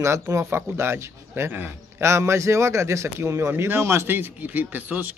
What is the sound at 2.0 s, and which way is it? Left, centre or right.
Speech, right.